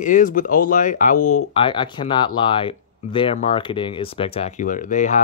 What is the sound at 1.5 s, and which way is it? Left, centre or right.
Speech, centre.